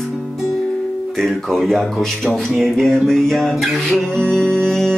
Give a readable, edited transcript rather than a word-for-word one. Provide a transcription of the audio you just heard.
Tylko jakoś wciąż nie wiemy, jak żyć.